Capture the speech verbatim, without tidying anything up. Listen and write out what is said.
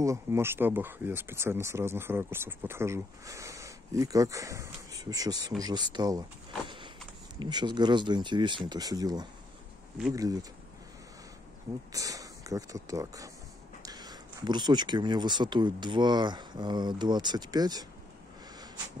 В масштабах я специально с разных ракурсов подхожу. И как все сейчас уже стало. Ну, сейчас гораздо интереснее это все дело выглядит. Вот как-то так. Брусочки у меня высотой два двадцать пять.